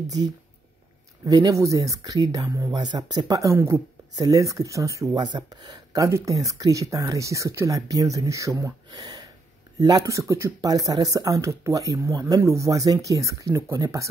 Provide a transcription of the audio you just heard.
Dit, venez vous inscrire dans mon WhatsApp. Ce n'est pas un groupe, c'est l'inscription sur WhatsApp. Quand tu t'inscris, je t'enregistre, tu es la bienvenue chez moi. Là, tout ce que tu parles, ça reste entre toi et moi. Même le voisin qui inscrit ne connaît pas ce